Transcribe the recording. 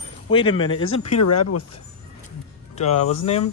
Wait a minute, isn't Peter Rabbit with, what's his name?